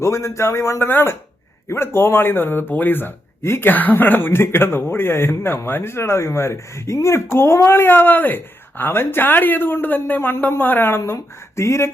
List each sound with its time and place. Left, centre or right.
0.0 s speech: left